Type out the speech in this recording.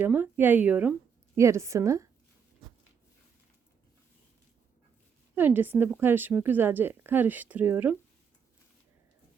Yayıyorum yarısını. Öncesinde bu karışımı güzelce karıştırıyorum.